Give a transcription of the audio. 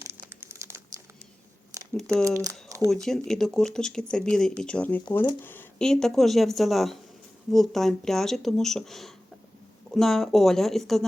До худі і до курточки, це білий і чорний колір. І також я взяла Wool Time пряжі, тому що на Оля із